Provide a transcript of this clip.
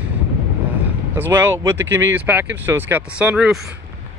As well with the convenience package, so it's got the sunroof.